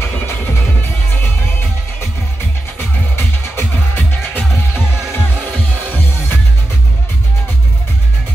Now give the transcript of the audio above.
(no speech)